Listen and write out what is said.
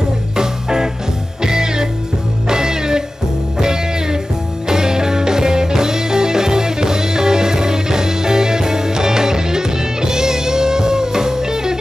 (no speech)